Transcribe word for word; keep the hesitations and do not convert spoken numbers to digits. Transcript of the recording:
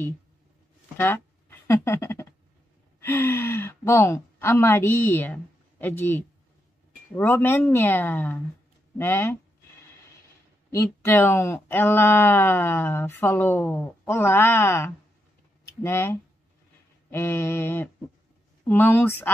Tá? Bom, a Maria é de Romênia, né? Então, ela falou olá, né? É, mãos.